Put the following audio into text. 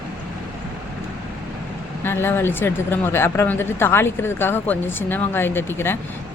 நல்லா வலிச்சு எடுத்துக்கிற மாதிரி. அப்புறம் வந்துட்டு தாளிக்கிறதுக்காக கொஞ்சம் சின்ன வெங்காயம் தட்டிக்கிறேன்.